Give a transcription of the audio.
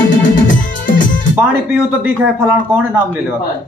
पानी पीऊं तो दिखे फलान कौन है, नाम ले लेवा।